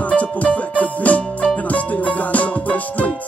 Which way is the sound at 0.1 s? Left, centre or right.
Left.